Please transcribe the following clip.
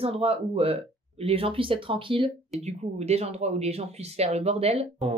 Endroits où les gens puissent être tranquilles, et du coup des endroits où les gens puissent faire le bordel.